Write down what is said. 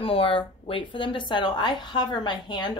More, wait for them to settle. I hover my hand